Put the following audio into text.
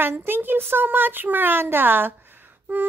And thank you so much, Miranda.